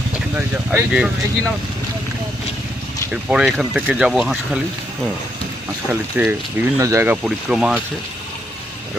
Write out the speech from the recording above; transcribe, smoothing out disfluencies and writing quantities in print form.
আজকে এরপরে এখান থেকে যাব হাঁসখালি। হাঁসখালিতে বিভিন্ন জায়গা পরিক্রমা আছে।